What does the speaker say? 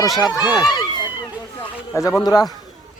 প্রসাদ। হ্যাঁ, এই যে বন্ধুরা।